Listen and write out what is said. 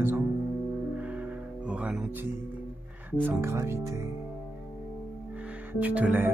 Au ralenti, sans gravité, tu te lèves.